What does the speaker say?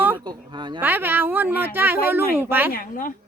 มันก็หายาก ไปเอาเงินมาจ่ายให้ลุงไป หยังเนาะ